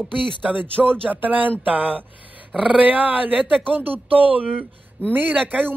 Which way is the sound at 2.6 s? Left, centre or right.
Right.